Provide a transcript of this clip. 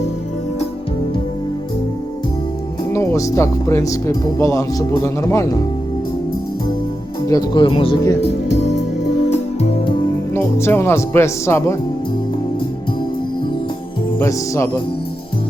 Ну, ось так, в принципі, по балансу буде нормально для такої музики. Ну, це у нас без саба. Без саба.